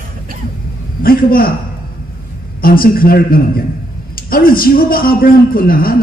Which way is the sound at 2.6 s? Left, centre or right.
Left.